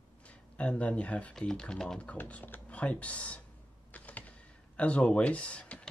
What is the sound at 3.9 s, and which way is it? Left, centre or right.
Typing, left.